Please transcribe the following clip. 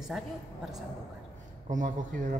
Necesario para Sanlúcar. ¿Cómo ha cogido la